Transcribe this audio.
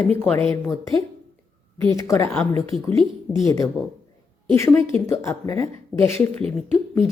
আমি কড়াইয়ের মধ্যে গ্রেট করা আমলকিগুলি দিয়ে দেব। এই সময় কিন্তু আপনারা গ্যাসের ফ্লেম একটু।